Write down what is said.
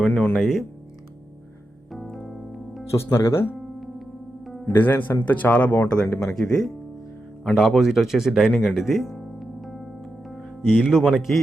ఇవన్నీ ఉన్నాయి. చూస్తున్నారు కదా, డిజైన్స్ అంతా చాలా బాగుంటుందండి మనకి ఇది. అండ్ ఆపోజిట్ వచ్చేసి డైనింగ్ అండి ఇది. ఈ ఇల్లు మనకి.